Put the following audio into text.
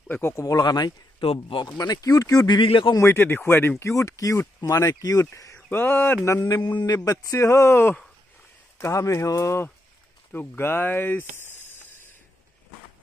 একো ক'ব লগা নাই। তো মানে কিউট কিউট বেবীবিলাকক মই এতিয়া দেখুৱাই দিম। কিউট কিউট মানে কিউট। नन्हे मुन्ने बच्चे हो, कहाँ में हो? তো গাইস।